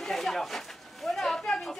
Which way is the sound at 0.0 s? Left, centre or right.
Centre.